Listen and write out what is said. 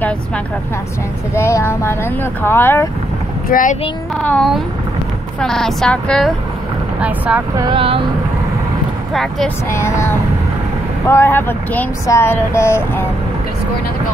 Guys, it's Minecraft Master, and today I'm in the car driving home from my soccer practice, and well, I have a game Saturday, and gonna score another goal.